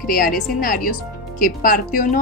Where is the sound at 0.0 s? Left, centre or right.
Left.